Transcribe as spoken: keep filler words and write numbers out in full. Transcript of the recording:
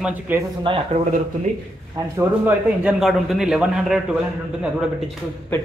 మంచి ప్లేసెస్ ఉన్నాయి, అక్కడ కూడా దొరుకుతుంది. అండ్ షోరూంలో అయితే ఇంజన్ గార్డ్ ఉంటుంది, eleven hundred twelve hundred ఉంటుంది, అది కూడా పెట్టించుకో.